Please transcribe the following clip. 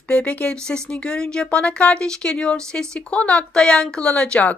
Bebek elbisesini görünce bana kardeş geliyor sesi konakta yankılanacak.